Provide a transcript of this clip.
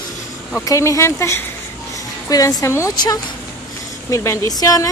Ok, mi gente, cuídense mucho. Mil bendiciones.